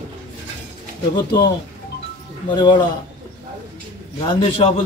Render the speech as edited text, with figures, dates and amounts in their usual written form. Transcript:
ప్రభుత్వం మరి వాళ్ళ బ్రాందీ షాపులు.